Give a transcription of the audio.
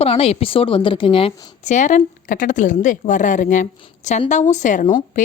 சூப்பரான எபிசோடு வந்திருக்குங்க. சேரன் கட்டடத்திலிருந்து வர்றாருங்க. சந்தாவும் சேரனும்.